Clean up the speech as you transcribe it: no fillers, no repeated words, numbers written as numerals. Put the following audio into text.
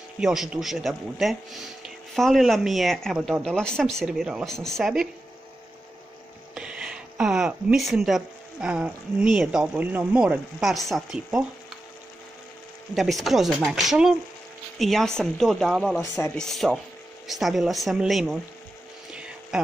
Još duže da bude. Falila mi je, evo dodala sam, servirala sam sebi. Mislim da nije dovoljno, mora bar sat i po da bi skroz omekšalo. I ja sam dodavala sebi so. Stavila sam limun.